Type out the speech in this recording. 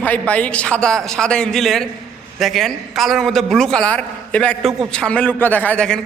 Five bike, সাদা সাদা ইঞ্জিনের। দেখেন, কালোর মধ্যে ব্লু কালার। এবার একটু খুব সামনের লুকটা দেখায়, দেখেন।